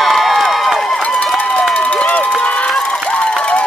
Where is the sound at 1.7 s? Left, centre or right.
Left.